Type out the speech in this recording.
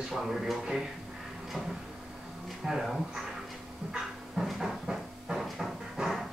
This one will be okay. Hello.